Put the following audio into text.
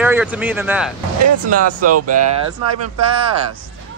Scarier to me than that. It's not so bad. It's not even fast.